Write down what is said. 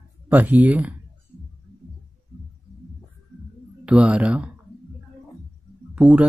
पहिए द्वारा पूरा।